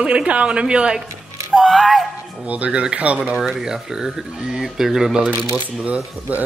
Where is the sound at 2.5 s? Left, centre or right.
Right.